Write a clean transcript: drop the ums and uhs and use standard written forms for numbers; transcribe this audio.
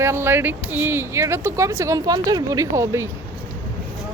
আল্লাহ, এটা কি? এটা তো কমসে কম 50 ভরি হবেই।